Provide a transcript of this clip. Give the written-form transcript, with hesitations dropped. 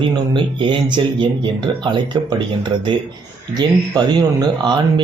11 angel எண் என்று அழைக்கப்படுகின்றது. எண் 11.